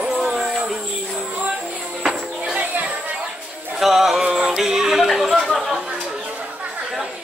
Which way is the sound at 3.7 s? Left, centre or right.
Centre.